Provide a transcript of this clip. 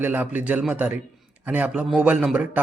आपल्याला आपली जन्मतारीख आणि आपला मोबाईल नंबर.